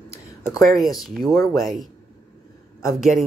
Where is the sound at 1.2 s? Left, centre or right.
Centre.